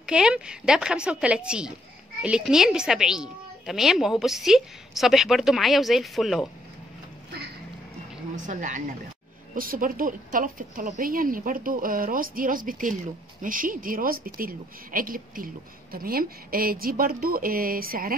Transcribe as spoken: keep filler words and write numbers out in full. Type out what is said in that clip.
كام؟ ده ب خمسة وتلاتين، الاتنين ب سبعين. تمام. واهو بصي صابح برضو معايا وزي الفل اهو. اللهم صل على النبي. بصوا برضو الطلب في الطلبيه ان برضو آه، راس، دي راس بتلو، ماشي، دي راس بتلو، عجل بتلو. تمام. آه، دي برضو آه، سعرها.